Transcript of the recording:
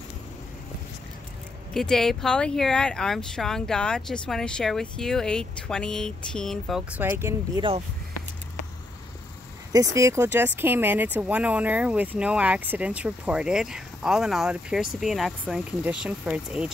Good day, Paula here at Armstrong Dodge. Just want to share with you a 2018 Volkswagen Beetle. This vehicle just came in. It's a one owner with no accidents reported. All in all, it appears to be in excellent condition for its age.